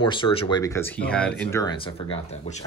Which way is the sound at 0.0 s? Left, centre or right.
Centre.